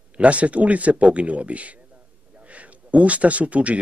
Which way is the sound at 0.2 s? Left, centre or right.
Right.